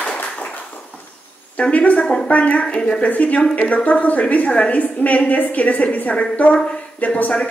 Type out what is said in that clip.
También nos acompaña en el presidium el doctor José Luis Alanís Méndez, quien es el vicerrector de Poza Rica.